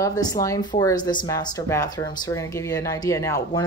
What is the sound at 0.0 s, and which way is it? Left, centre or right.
Speech, centre.